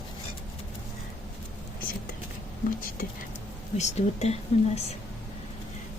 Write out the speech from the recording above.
Ось так. Бачите, ось тут у нас.